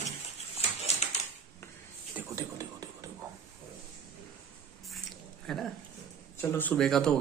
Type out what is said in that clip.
देखो देखो देखो देखो देखो, है ना। चलो सुबह का तो।